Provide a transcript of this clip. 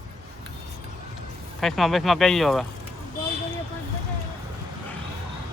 ફેસમાં બેસમાં પહેરી લો હવે.